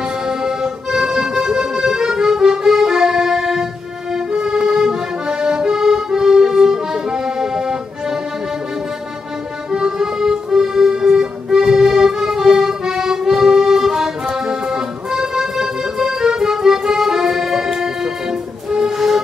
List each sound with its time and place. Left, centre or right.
0.0 s accordion: right
9.7 s accordion: right
18.9 s music: centre